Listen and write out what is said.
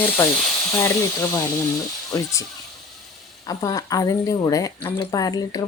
പകുതി, അപ്പോൾ 1/2 ലിറ്റർ പാൽ നമ്മൾ ഒഴിച്ച്. അപ്പോൾ അതിന്റെ കൂടെ നമ്മളിപ്പോൾ 1/2 ലിറ്റർ.